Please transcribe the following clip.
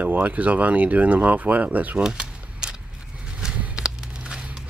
Why? Because I've only doing them halfway up, that's why.